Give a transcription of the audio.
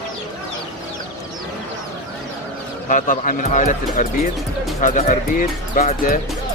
هذا طبعا من عائلة العربيد، هذا عربيد بعده.